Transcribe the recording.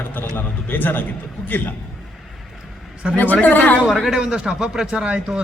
ಆಡ್ತಾರಲ್ಲ ಅನ್ನೋದು ಬೇಜಾರಾಗಿತ್ತು, ಕುಗ್ಗಿಲ್ಲ. ಸರ್, ನೀವು ಒಳಗಿದ್ದಾಗ ಹೊರಗಡೆ ಒಂದಷ್ಟು ಅಪಪ್ರಚಾರ ಆಯ್ತು.